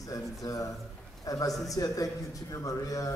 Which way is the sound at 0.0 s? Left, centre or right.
Left.